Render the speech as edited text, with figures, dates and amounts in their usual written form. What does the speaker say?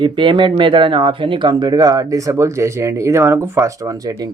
ఈ payment method అనే ఆప్షన్ని కంప్లీట్గా డిసేబుల్ చేసేయండి. ఇది మనకు first one setting.